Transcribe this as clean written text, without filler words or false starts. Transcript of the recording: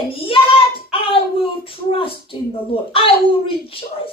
Yet I will trust in the Lord. I will rejoice.